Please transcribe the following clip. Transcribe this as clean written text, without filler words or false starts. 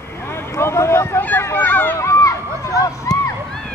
Kom door.